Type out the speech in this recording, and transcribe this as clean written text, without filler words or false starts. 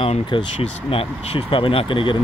Because she's probably not going to get